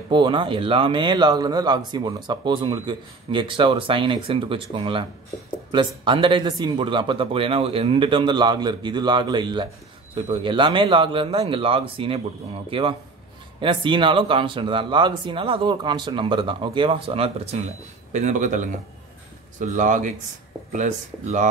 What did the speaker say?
எப்போனா எல்லாமே லாகில் இருந்தால் லாக் சீன் போடணும். சப்போஸ் உங்களுக்கு இங்கே எக்ஸ்ட்ரா ஒரு சைன் எக்ஸ்ன்னு இருக்கு வச்சுக்கோங்களேன், ப்ளஸ் அந்த டயத்தில் சீன் போட்டுக்கலாம், அப்போ தப்பு கிடையாது. ஏன்னா ரெண்டு டேர்ம் தான் லாகில் இருக்குது, இது லாகில் இல்லை. ஸோ இப்போ எல்லாமே லாகில் இருந்தால் இங்கே லாக் சீனே போட்டுக்கோங்க, ஓகேவா? ஏன்னா சீனாலும் கான்ஸ்டன்ட் தான், லாக் சீனாலும் அது ஒரு கான்ஸ்டன்ட் நம்பர் தான், ஓகேவா? ஸோ அதனால் பிரச்சனை இல்லை. இப்போ இந்த பக்கம் தள்ளுங்க. So log x plus log.